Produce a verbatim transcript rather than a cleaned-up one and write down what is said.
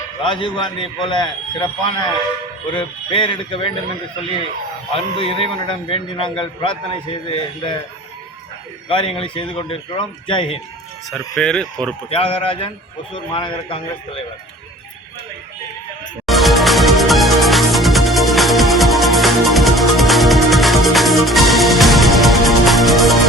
ராஜீவ்காந்தியை போல சிறப்பான ஒரு பேர் எடுக்க வேண்டும் என்று சொல்லி அன்பு இறைவனிடம் வேண்டி நாங்கள் பிரார்த்தனை செய்து இந்த காரியங்களை செய்து கொண்டிருக்கிறோம். ஜெய்ஹிந்த். சார், பேர், பொறுப்பு? தியாகராஜன், ஒசூர் மாநகர காங்கிரஸ் தலைவர்.